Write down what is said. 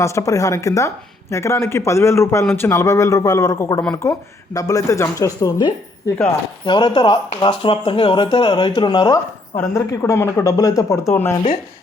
నష్టపరిహారం కింద ఎకరానికి 10,000 రూపాయల నుంచి 40,000 రూపాయల వరకు కూడా మనకు డబ్బులు అయితే జమ చేస్తూ ఉంది. ఇక ఎవరైతే రాష్ట్ర వ్యాప్తంగా ఎవరైతే రైతులు ఉన్నారో వారందరికీ కూడా మనకు డబ్బులు అయితే పడుతూ ఉన్నాయండి.